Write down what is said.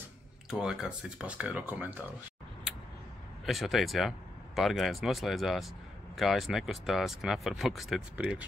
To lai kāds cits paskaidro komentāros. Es jau teicu, jā, pārgājiens noslēdzās, kājas nekustās, knap var pakustēt uz priekšu.